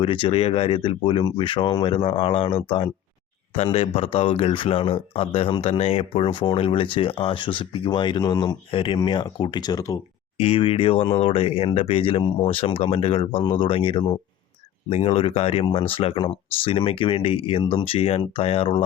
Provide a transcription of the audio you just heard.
ഒരു ചെറിയ കാര്യത്തിൽ പോലും വിഷമം വരുന്ന ആളാണ് താൻ. തന്റെ ഭർത്താവ് ഗൾഫിലാണ്. അദ്ദേഹം തന്നെ എപ്പോഴും ഫോണിൽ വിളിച്ച് ആശ്വസിപ്പിക്കുമായിരുന്നുവെന്നും രമ്യ കൂട്ടിച്ചേർത്തു. ഈ വീഡിയോ വന്നതോടെ എന്റെ പേജിലും മോശം കമന്റുകൾ വന്നു തുടങ്ങിയിരുന്നു. നിങ്ങളൊരു കാര്യം മനസ്സിലാക്കണം, സിനിമയ്ക്ക് വേണ്ടി എന്തും ചെയ്യാൻ തയ്യാറുള്ള.